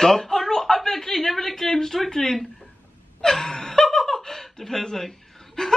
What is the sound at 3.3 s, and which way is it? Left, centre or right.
Laughter, centre.